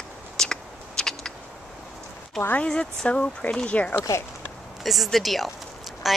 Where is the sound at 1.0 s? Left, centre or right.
Centre.